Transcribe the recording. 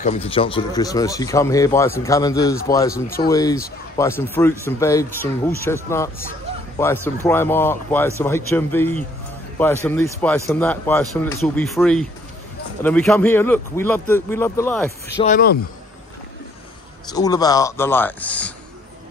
Coming to Chelmsford at Christmas, you come here, buy some calendars, buy some toys, buy some fruits and veg, some horse chestnuts, buy some Primark, buy some HMV, buy some this, buy some that, buy some Let's All Be Free. And then we come here and look, we love the life, shine on. It's all about the lights.